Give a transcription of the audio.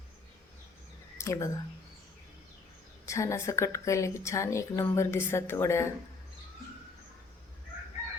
हे बघा, छान असं कट केलं की छान एक नंबर दिसतात वड्या.